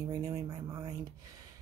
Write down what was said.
Renewing my mind.